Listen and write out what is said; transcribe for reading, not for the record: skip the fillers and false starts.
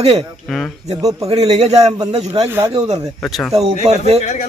जब वो पकड़ के लेके जाए, हम बंदा छुटा के भागे उधर से। अच्छा। तब ऊपर से।